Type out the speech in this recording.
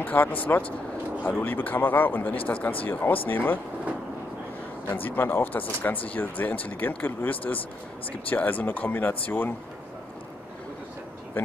Kartenslot. Hallo liebe Kamera, und wenn ich das Ganze hier rausnehme, dann sieht man auch, dass das Ganze hier sehr intelligent gelöst ist. Es gibt hier also eine Kombination. Wenn